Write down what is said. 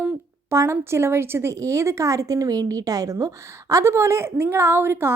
പണം ചിലവഴിച്ചത് ഏത് കാര്യത്തിന് വേണ്ടിയിട്ടായിരുന്നു, അതുപോലെ നിങ്ങൾ ആ ഒരു